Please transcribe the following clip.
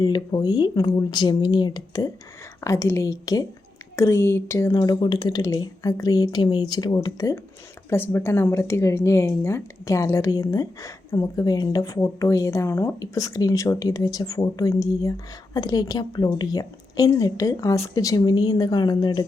പോയി Google Gemini എടുത്ത് അതിലേക്ക് ക്രിയേറ്റ് എന്നവിടെ കൊടുത്തിട്ടില്ലേ, ആ ക്രിയേറ്റ് ഇമേജിൽ കൊടുത്ത് പ്ലസ് ബട്ടൺ അമർത്തി കഴിഞ്ഞ് കഴിഞ്ഞാൽ ഗാലറിയിൽ നിന്ന് നമുക്ക് വേണ്ട ഫോട്ടോ ഏതാണോ ഇപ്പോൾ സ്ക്രീൻഷോട്ട് ചെയ്ത് വെച്ച ഫോട്ടോ എന്ത് ചെയ്യുക, അതിലേക്ക് അപ്ലോഡ് ചെയ്യുക. എന്നിട്ട് ആസ്ക് ജെമിനി എന്ന് കാണുന്നിടത്ത്.